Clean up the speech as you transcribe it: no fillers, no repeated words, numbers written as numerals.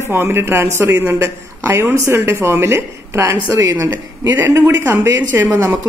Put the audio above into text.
ഫോമിൽ ട്രാൻസ്ഫർ ചെയ്യുന്നുണ്ട്, അയോൺസുകളുടെ ഫോമിൽ ട്രാൻസ്ഫർ ചെയ്യുന്നുണ്ട്. ഇനി രണ്ടും കൂടി കമ്പയർ ചെയ്യുമ്പോൾ നമുക്ക്